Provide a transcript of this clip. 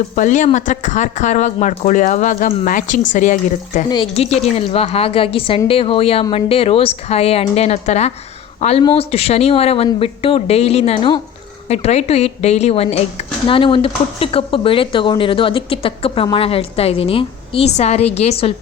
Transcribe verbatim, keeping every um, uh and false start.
ಪಲ್ಯ ಮಾತ್ರ ಖಾರ ಖಾರವಾಗಿ ಮಾಡ್ಕೊಳ್ಳಿ, ಆವಾಗ ಮ್ಯಾಚಿಂಗ್ ಸರಿಯಾಗಿರುತ್ತೆ. ನಾನು ಎಗ್ಗಿಟೇರಿಯನ್ ಅಲ್ವಾ, ಹಾಗಾಗಿ ಸಂಡೇ ಹೋಯಾ ಮಂಡೇ ರೋಸ್ ಖಾಯೆ ಅಂಡೆ ಅನ್ನೋ ಥರ ಆಲ್ಮೋಸ್ಟ್ ಶನಿವಾರ ಒಂದು ಬಿಟ್ಟು ಡೈಲಿ ನಾನು I try to eat daily one egg. ನಾನು ಒಂದು ಪುಟ್ಟ ಕಪ್ಪು ಬೇಳೆ ತೊಗೊಂಡಿರೋದು, ಅದಕ್ಕೆ ತಕ್ಕ ಪ್ರಮಾಣ ಹೇಳ್ತಾ ಇದ್ದೀನಿ. ಈ ಸಾರಿಗೆ ಸ್ವಲ್ಪ.